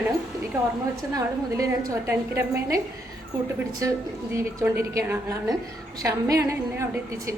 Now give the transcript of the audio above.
എനിക്ക് ഓർമ്മ വെച്ച നാൾ മുതൽ ഞാൻ ചോറ്റാനിക്കരമ്മേനെ കൂട്ടുപിടിച്ച് ജീവിച്ചുകൊണ്ടിരിക്കുകയാണ് ആളാണ്. പക്ഷെ അമ്മയാണ് എന്നെ അവിടെ എത്തിച്ച്.